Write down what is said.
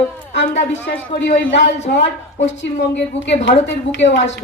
আমরা বিশ্বাস করি ওই লাল ঝড় পশ্চিমবঙ্গের বুকে, ভারতের বুকেও আসবে।